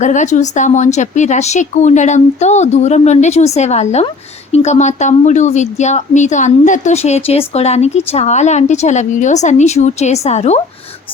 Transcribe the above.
దగ్గరగా చూస్తాము అని చెప్పి రష్ ఎక్కువ ఉండడంతో దూరం నుండే చూసేవాళ్ళం. ఇంకా మా తమ్ముడు విద్య మీతో అందరితో షేర్ చేసుకోవడానికి చాలా అంటే చాలా వీడియోస్ అన్నీ షూట్ చేశారు.